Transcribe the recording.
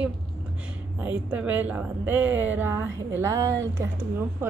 Ahí te ve la bandera, el arca, estuvimos por